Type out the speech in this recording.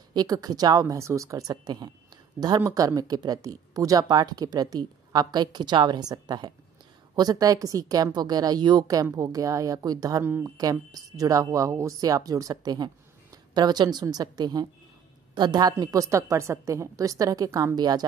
एक खिंचाव महसूस कर सकते हैं। धर्म कर्म के प्रति, पूजा पाठ के प्रति आपका एक खिंचाव रह सकता है। हो सकता है किसी कैंप वगैरह, योग कैंप हो गया या कोई धर्म कैंप जुड़ा हुआ हो, उससे आप जुड़ सकते हैं, प्रवचन सुन सकते हैं, आध्यात्मिक पुस्तक पढ़ सकते हैं। तो इस तरह के काम भी आज।